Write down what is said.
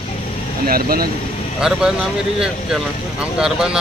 आनी अर्बनाक? अर्बन आमी रिजेक्ट केलां. आमकां अर्बन.